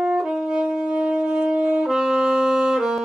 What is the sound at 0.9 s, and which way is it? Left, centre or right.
Wind instrument, right.